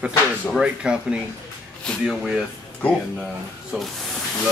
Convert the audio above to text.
But they're a great company to deal with. Cool. And so.